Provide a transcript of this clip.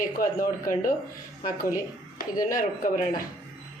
ಬೇಕು ಅದು ನೋಡ್ಕೊಂಡು ಹಾಕ್ಕೊಳ್ಳಿ. ಇದನ್ನು ರುಬ್ಕೊಬರೋಣ.